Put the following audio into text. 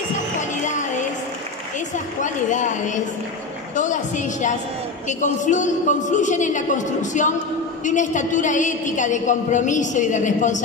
Esas cualidades, todas ellas, que confluyen en la construcción de una estatura ética de compromiso y de responsabilidad.